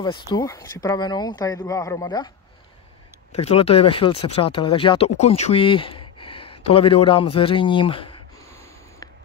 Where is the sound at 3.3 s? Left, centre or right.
Centre.